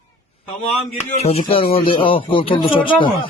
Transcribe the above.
Tamam, geliyorum. Çocuklar oldu. Oh, kurtuldu çocuklar.